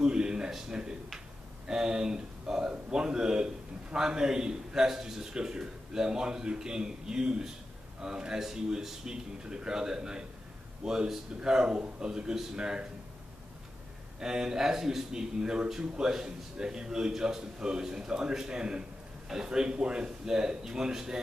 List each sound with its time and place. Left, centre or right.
0.0 s speech: centre
14.2 s speech: centre